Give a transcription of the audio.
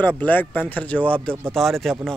Black panther जो आप बता रहे थे अपना।